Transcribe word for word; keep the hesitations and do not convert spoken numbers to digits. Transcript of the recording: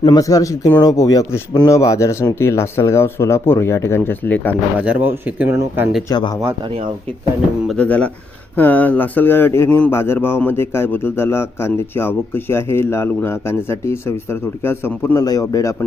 नमस्कार शेतकरी मित्रांनो, पाहूया कृषी उत्पन्न बाजार समिती लासलगाव सोलापूर या ठिकाणचे असलेले कांदा बाजारभाव. शेतकरी मित्रांनो, कांद्याच्या भावात आणि आवकेत काय नवीन बदल झाला, अं, लासलगाव या ठिकाणी बाजारभावामध्ये काय बदल झाला, कांद्याची आवक कशी आहे, लाल उन्हाळा कांद्यासाठी सविस्तर थोडक्यात संपूर्ण लाईव्ह अपडेट आपण.